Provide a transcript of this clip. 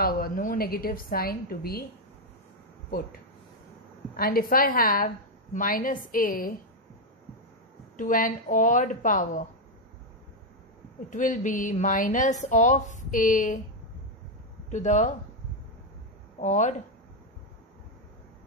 Power, no negative sign to be put. And if I have minus a to an odd power, it will be minus of a to the odd.